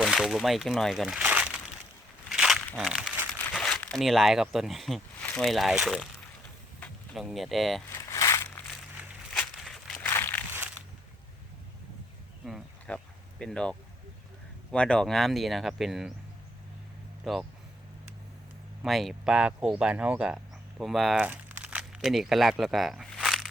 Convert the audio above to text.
ฝนตกลงมาอีกจักหน่อยก่อน อันนี้หลายครับต้นนี้ ไม่หลายเติบ ดอกเมียดแอร์ ครับ เป็นดอก ว่าดอกงามดีนะครับ เป็น ดอกไม้ป่าโคกบ้านเฮากะผมว่า เป็นเอกลักษณ์แล้วก็